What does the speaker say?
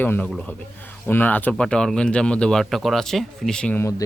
ওড়নাগুলো হবে। ওনার আঁচল পাটা অর্গানজার মধ্যে ওয়ার্কটা করা আছে, ফিনিশিংয়ের মধ্যে।